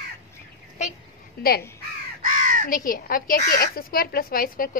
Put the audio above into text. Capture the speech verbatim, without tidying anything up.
ठीक। Then देखिए अब क्या कि x square plus y square को।